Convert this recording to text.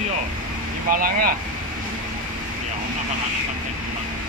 哦。伊别人啦。